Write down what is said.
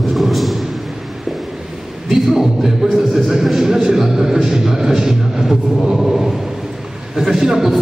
Discorso. Di fronte a questa stessa cascina c'è l'altra cascina, la cascina Pozzuolo. La cascina